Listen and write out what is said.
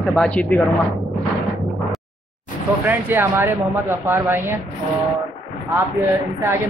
से बातचीत भी करूँगा। तो फ्रेंड्स ये हमारे मोहम्मद गफ़्फ़ार भाई हैं और आप इनसे आगे।